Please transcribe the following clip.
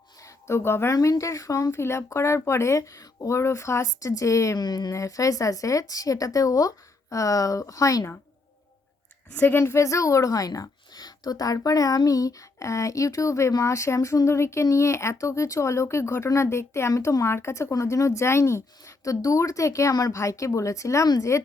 তো গভর্নমেন্টের form fill up করার পরে ওর ফার্স্ট যে ফেজ আছে সেটাতে ও হয় না, সেকেন্ড ফেজেও ওর হয় না। তো তারপরে আমি ইউটিউবে মা শ্যামসুন্দরীকে নিয়ে এত কিছু অলৌকিক ঘটনা দেখতে, আমি তো মার কাছে কোনোদিনও যাইনি, তো দূর থেকে আমার ভাইকে বলেছিলাম যে।